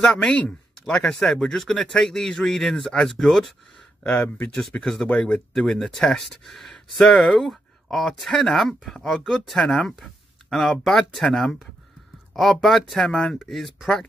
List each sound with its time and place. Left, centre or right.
0.0 s speech: centre
0.9 s a man's voice: centre
4.0 s speech: left
5.0 s speech: centre
5.5 s a man's voice: centre